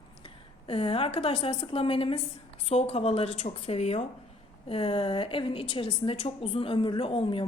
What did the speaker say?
Arkadaşlar, siklamenimiz soğuk havaları çok seviyor. Evin içerisinde çok uzun ömürlü olmuyor.